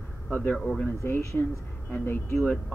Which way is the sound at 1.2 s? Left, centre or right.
Left.